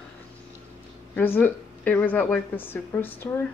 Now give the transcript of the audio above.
Is it? It was at like the superstore.